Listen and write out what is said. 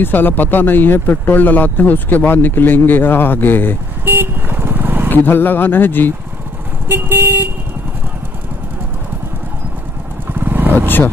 साला पता नहीं है। पेट्रोल डलाते हैं उसके बाद निकलेंगे आगे। किधर लगाना है जी? अच्छा।